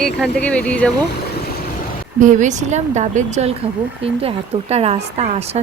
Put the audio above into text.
এখান থেকে বেরিয়ে যাব। ভেবেছিলাম ডাবের জল খাবো, কিন্তু এতটা রাস্তা আসার।